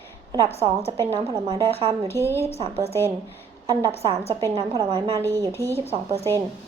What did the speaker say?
อันดับ 2 จะเป็นน้ำผลไม้ดอยคำอยู่ที่ 23% อันดับ 3 จะเป็นน้ำผลไม้มาลีอยู่ที่ 22%